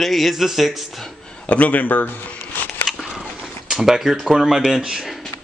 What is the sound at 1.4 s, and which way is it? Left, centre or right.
Shuffling cards, left.